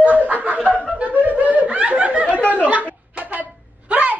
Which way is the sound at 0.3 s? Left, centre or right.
Right.